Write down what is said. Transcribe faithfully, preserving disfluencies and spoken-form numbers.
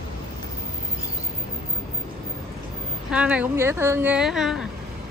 Hang này cũng dễ thương ghê ha.